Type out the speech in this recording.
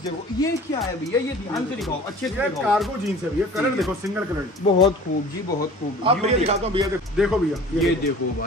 देखो ये क्या है भैया, ये ध्यान से दिखाओ, अच्छे से दिखाओ। कार्गो जींस है भैया, कलर देखो, सिंगल कलर। बहुत खूब जी, बहुत खूब। आप भैया दिखाता हूँ भैया, देखो भैया, ये देखो।